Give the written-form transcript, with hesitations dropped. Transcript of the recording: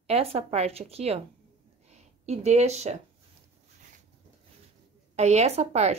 Essa parte aqui, ó, e deixa... Aí, essa parte